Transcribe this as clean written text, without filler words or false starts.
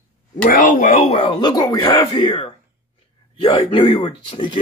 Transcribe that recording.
Well, well, well, look what we have here. Yeah, I knew you would sneak